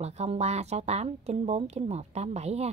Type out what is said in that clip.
Là 0368 949187 ha.